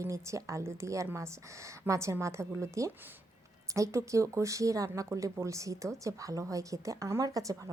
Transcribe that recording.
নিচ্ছি আলু দিয়ে আর মাছের মাথাগুলো দিয়ে। একটু কষিয়ে রান্না করলে বলছি তো যে ভালো হয় খেতে, আমার কাছে ভালো।